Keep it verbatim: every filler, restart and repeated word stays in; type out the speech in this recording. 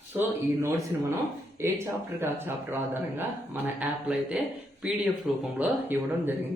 So ఈ నోట్స్ని మనం ఏ చాప్టర్కి ఆ చాప్టర్ ఆధారంగా మన యాప్లో అయితే పీడిఎఫ్ రూపంలో ఇవ్వడం జరిగింది.